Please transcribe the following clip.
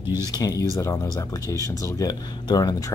You just can't use that on those applications. It'll get thrown in the trash.